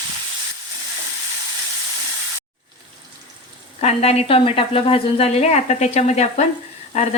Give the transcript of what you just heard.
कांदा आणि टोमॅटो आपलं भाजून झालेले आहे. आता त्याच्यामध्ये आपण अर्धा